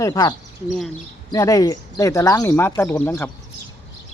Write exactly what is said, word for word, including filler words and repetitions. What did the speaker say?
ยพลาด แม่น แม่ได้ได้ตารางนี่มาแต่โดนยังครับ